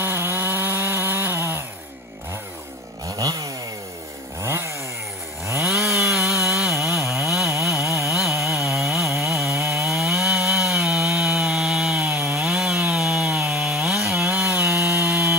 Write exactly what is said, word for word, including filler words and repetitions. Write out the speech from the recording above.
(no speech)